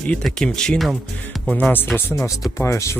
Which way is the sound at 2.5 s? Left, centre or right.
Left.